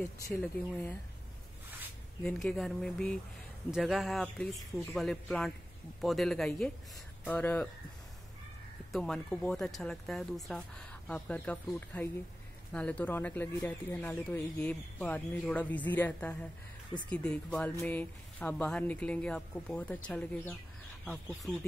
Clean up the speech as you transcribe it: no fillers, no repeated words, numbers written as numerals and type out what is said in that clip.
अच्छे लगे हुए हैं। जिनके घर में भी जगह है आप प्लीज़ फ्रूट वाले प्लांट पौधे लगाइए। और एक तो मन को बहुत अच्छा लगता है, दूसरा आप घर का फ्रूट खाइए, नाले तो रौनक लगी रहती है, नाले तो ये आदमी थोड़ा बिजी रहता है, उसकी देखभाल में आप बाहर निकलेंगे आपको बहुत अच्छा लगेगा, आपको फ्रूट।